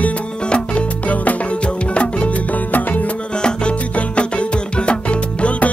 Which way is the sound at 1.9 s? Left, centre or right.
Left.